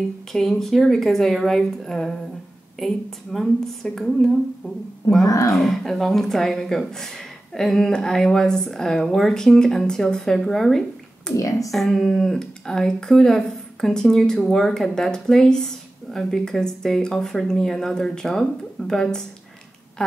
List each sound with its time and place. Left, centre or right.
0.3 s a woman's voice: centre
5.2 s speech: left
5.5 s speech: centre
11.3 s speech: left
11.7 s speech: centre